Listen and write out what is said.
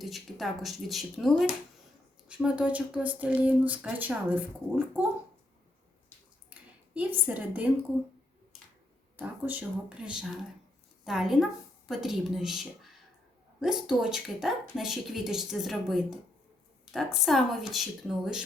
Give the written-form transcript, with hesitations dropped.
Також відщипнули шматочок пластиліну, скачали в кульку і в серединку також його прижали. Далі нам потрібно ще листочки, так, нашій квіточці зробити. Так само відщипнули.